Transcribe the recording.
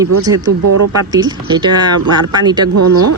যেহেতু বড় পাতিল এটা আর পানিটা ঘন।